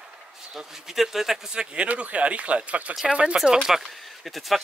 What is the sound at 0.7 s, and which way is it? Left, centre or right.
Speech, centre.